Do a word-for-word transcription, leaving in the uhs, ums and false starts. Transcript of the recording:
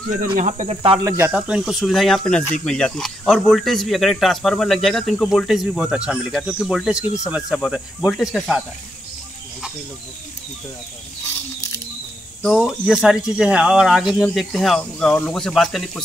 कि अगर यहाँ पे अगर तार लग जाता तो इनको सुविधा यहाँ पे नज़दीक मिल जाती और वोल्टेज भी अगर एक ट्रांसफार्मर लग जाएगा तो इनको वोल्टेज भी बहुत अच्छा मिलेगा, क्योंकि वोल्टेज की भी समस्या बहुत है। वोल्टेज कैसा आता है? वोल्टेज लगभग ठीक आता है। तो ये सारी चीज़ें हैं और आगे भी हम देखते हैं और लोगों से बात करने की कोशिश।